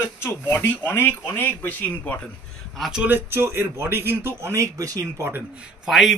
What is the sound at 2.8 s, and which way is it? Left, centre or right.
Speech, centre.